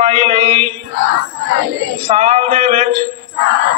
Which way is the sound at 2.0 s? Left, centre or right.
Centre.